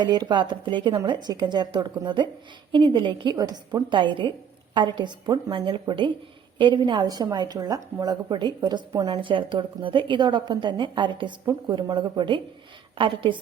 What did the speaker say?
വലിയൊരു പാത്രത്തിലേക്ക് നമ്മൾ ചിക്കൻ ചേർത്ത് കൊടുക്കുന്നത്. ഇനി ഇതിലേക്ക് 1 സ്പൂൺ തൈര്, 1/2 ടീസ്പൂൺ മഞ്ഞൾപ്പൊടി, എരിവിനാവശ്യമായിട്ടുള്ള മുളക് പൊടി 1 സ്പൂണാണ് ചേർത്ത് കൊടുക്കുന്നത്. ഇതോടൊപ്പം തന്നെ 1/2 ടീസ്പൂൺ കുരുമുളക് പൊടി, 1/2.